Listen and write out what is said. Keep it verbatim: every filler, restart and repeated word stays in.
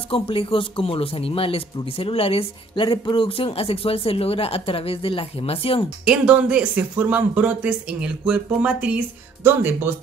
Complejos como los animales pluricelulares, la reproducción asexual se logra a través de la gemación, en donde se forman brotes en el cuerpo matriz, donde